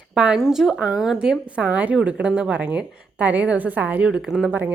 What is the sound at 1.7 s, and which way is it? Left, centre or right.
A woman's voice, right.